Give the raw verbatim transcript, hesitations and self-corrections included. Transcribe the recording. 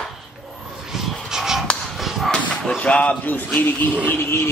Good job, Juice. Eat it, eat it, eat it, eat it.